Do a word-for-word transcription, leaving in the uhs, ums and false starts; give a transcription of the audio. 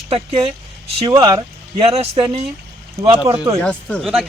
टक्के शिवार या रस्त्याने वापरतोय. जास्त.